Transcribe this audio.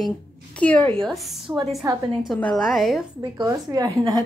Curious what is happening to my life because we are not